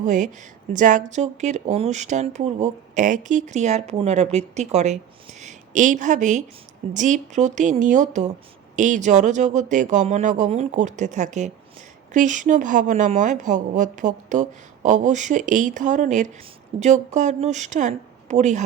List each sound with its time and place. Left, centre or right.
0.0 s a woman's voice: right